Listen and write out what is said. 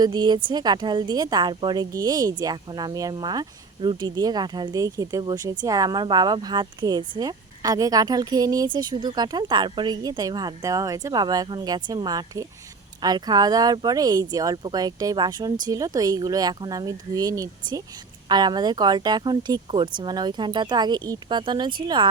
দিয়েছে কাঁঠাল দিয়ে। তারপরে গিয়ে এই যে এখন আমি আর মা রুটি দিয়ে কাঁঠাল দিয়েই খেতে বসেছি। আর আমার বাবা ভাত খেয়েছে, আগে কাঁঠাল খেয়ে নিয়েছে শুধু কাঁঠাল, তারপরে গিয়ে তাই ভাত দেওয়া হয়েছে। বাবা এখন গেছে মাঠে। আর খাওয়া দাওয়ার পরে এই যে অল্প কয়েকটাই বাসন ছিল, তো এইগুলো এখন আমি ধুয়ে নিচ্ছি। আর আমাদের কলটা এখন ঠিক করছে, মানে ওইখানটা তো আগে ইট পাতানো ছিল।